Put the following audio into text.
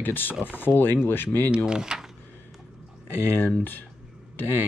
It's a full English manual, and dang.